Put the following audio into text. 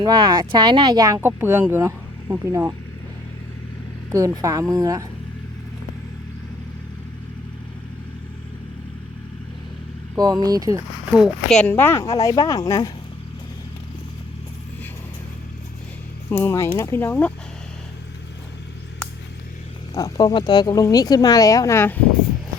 ว่าใช้หน้ายางก็เปลืองอยู่เนาะพี่น้อง เกินฝ่ามือละ ก็มีถูกแก่นบ้างอะไรบ้างนะ มือใหม่เนาะพี่น้องเนาะ พอมาต่อยกับลุงนี้ขึ้นมาแล้วนะ